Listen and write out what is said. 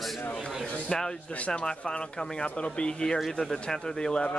Now the semifinal coming up, it'll be here either the 10th or the 11th.